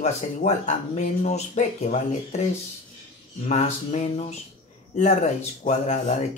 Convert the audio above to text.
Va a ser igual a menos b, que vale 3, más menos la raíz cuadrada de